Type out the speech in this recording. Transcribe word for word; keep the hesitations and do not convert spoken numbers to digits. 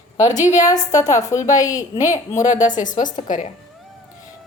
હરજી વ્યાસ તથા ફૂલબાઈને મોરારદાસે સ્વસ્થ કર્યા.